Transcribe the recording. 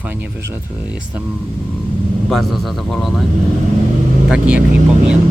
Fajnie wyszedł, jestem bardzo zadowolony. Taki, jak mi powinien.